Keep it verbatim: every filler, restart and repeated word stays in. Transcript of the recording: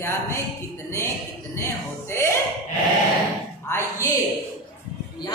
में कितने कितने होते हैं। आइए।